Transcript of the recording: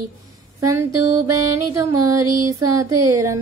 સંતુ બેની તો મારી સાથે.